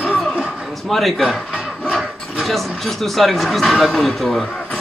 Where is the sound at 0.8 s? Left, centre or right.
Centre.